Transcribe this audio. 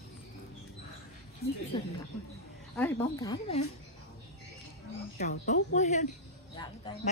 Ê, bông thảo nè. Trời, tốt quá ha.